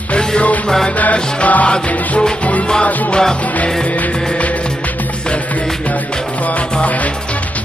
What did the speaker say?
اليوم ماناش قاعدين نشوفوا الماتش واقفين. سكينة يا فرحي.